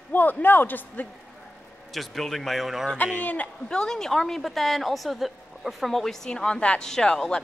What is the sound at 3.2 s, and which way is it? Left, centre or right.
Speech, left.